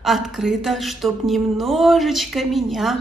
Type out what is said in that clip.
открыта, чтоб немножечко меня